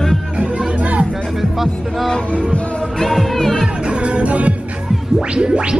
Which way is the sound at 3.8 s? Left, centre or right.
Right.